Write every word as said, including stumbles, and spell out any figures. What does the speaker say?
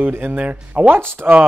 In there. I watched uh,